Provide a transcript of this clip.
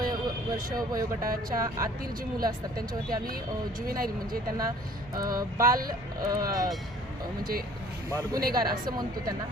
वर्ष वयोगटाच्या आतील जी मुलं असतात त्यांच्यावरती आम्ही जुवेनाईल म्हणजे त्यांना बाल म्हणजे गुन्हेगार असं म्हणतो त्यांना.